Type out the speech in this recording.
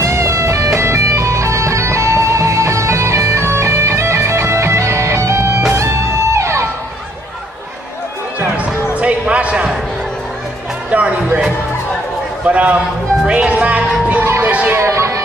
Take my shine. Darn you, Ray. But Ray is not competing this year.